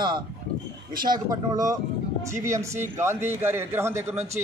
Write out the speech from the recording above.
విశాఖపట్నంలో జీవీఎంసీ గాంధీ గారి విగ్రహం దగ్గర నుంచి.